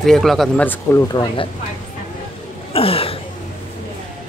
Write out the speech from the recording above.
3 o'clock அந்த மாதிரி school விட்ருவாங்க.